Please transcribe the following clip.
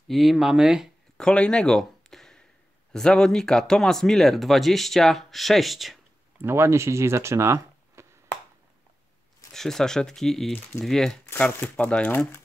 I mamy kolejnego zawodnika, Thomas Miller, 26. No ładnie się dzisiaj zaczyna. Trzy saszetki i dwie karty wpadają.